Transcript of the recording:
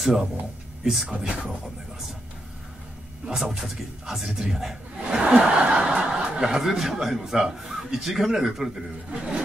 ツアーもいつ風邪ひくか分かんないからさ、朝起きた時外れてるよね。いや、外れてる前にもさ、1時間ぐらいで撮れてるよね。